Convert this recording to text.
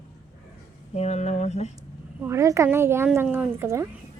ఏమందంగా ఉంటున్నాయి. మోడల్ కన్నా ఇదే అందంగా ఉంది కదా.